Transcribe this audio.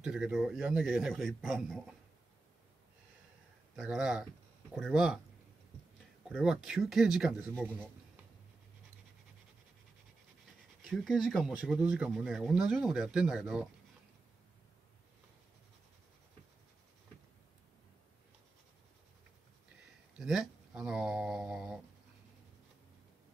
ってるけど、やんなきゃいけないこといっぱいあるの。だから、これは休憩時間です、僕の。休憩時間も仕事時間もね、同じようなことやってんだけど。でね、